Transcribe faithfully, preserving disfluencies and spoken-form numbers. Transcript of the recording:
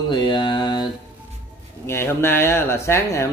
Thì à, ngày hôm nay á, là sáng ngày hôm.